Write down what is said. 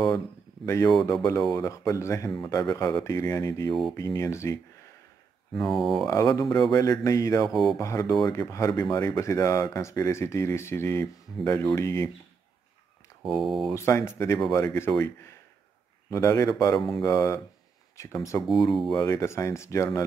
د یو د بل او د خپل ذهن مطابق هغه تیریانې دي او opinions دي، نو هغه دومره valid نه وي. دا خو په هر دور کې په هر بیمارۍ پسې دا conspiracy theories چې دي دا جوړیږي، خو ساینس د دې په باره کې څه وایي؟ نو د هغې لپاره مونږ چې کوم څه ګورو هغې ته science journal.